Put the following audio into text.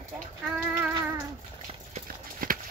あ。